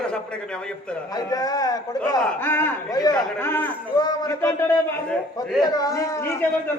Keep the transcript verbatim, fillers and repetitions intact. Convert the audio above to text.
సప్పుడే మేము చెప్తారా? అయితే కొడుకా, ఆ, అయ్యా, ఆ, ఇగో మన ఇట్ట అంటాడే బాబు. కొత్తగా నీ- నీకెవరు?